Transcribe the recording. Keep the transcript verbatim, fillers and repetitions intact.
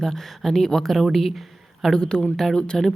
అని ఒక రౌడీ అడుగుతూ ఉంటాడు. చని.